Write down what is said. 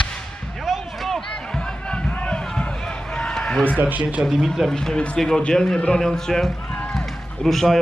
Wojska księcia Dymitra Wiśniowieckiego, dzielnie broniąc się, ruszają.